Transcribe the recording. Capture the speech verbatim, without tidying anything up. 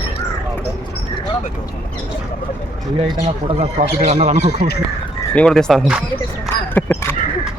నేను కూడా తీస్తాను.